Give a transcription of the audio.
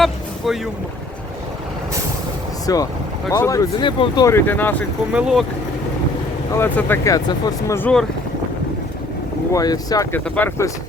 Твою. Все. Так що, друзі, не повторюйте наших помилок. Але це таке, це форс-мажор. Буває всяке. Тепер хтось.